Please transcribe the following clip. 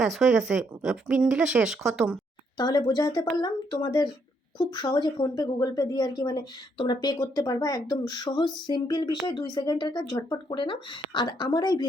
ব্যাস হয়ে গেছে, পিন দিলে শেষ, খতম। তাহলে বোঝাতে পারলাম তোমাদের খুব সহজে PhonePe Google pay দিয়ে আর কি মানে তোমরা পে করতে পারবা। একদম সহজ সিম্পল বিষয়, 2 সেকেন্ডের কাজ, ঝটপট করে নাও। আর আমার এই